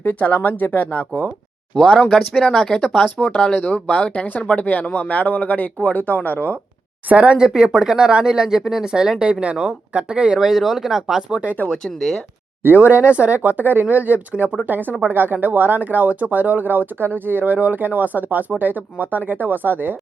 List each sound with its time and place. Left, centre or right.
0.3 s speech: left
1.7 s speech: left
2.3 s speech: centre
3.2 s speech: left
7.1 s speech: right
10.4 s speech: centre
11.7 s speech: centre
12.6 s speech: right
14.7 s speech: right